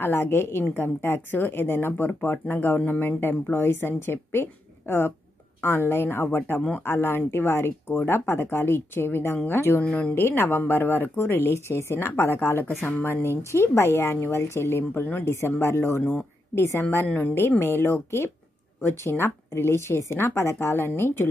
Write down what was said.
అలాగే income tax ఏదైనా పొరపాటున గవర్నమెంట్ ఎంప్లాయీస్ అని చెప్పి ఆన్లైన్ అవ్వటము, అలాంటి వారికి కూడా పథకాలు ఇచ్చే విధంగా జూన్ నుండి నవంబర్ వరకు రిలీజ్ చేసిన పథకాలకు సంబంధించి బై యాన్యువల్ చెల్లింపులను డిసెంబర్లోను, డిసెంబర్ నుండి మేలోకి వచ్చిన రిలీజ్ చేసిన పథకాలన్నీ.